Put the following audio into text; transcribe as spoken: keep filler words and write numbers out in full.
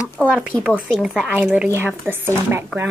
A lot of people think that I literally have the same background.